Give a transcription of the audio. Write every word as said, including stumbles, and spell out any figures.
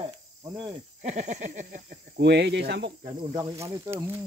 Mana? Kue jadi sambok. Dan undang ikan itu.